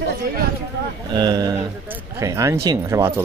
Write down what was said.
很安静是吧？走。